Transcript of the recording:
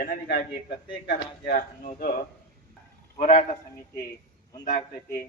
ಜನರಿಗಾಗಿ ಪ್ರತ್ಯೇಕ ರಾಜ್ಯ ಅನ್ನೋದು ಹೋರಾಟ ಸಮಿತಿ ಮುಂದಾಗ್ತೈತಿ.